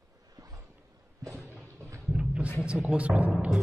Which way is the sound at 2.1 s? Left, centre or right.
Centre.